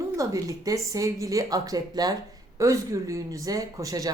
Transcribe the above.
Bununla birlikte sevgili akrepler, özgürlüğünüze koşacak.